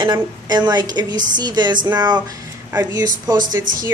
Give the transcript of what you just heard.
And like if you see this now, I've used Post-its here.